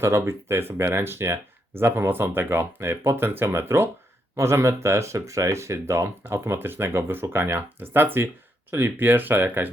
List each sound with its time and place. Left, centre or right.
0.0 s speech: right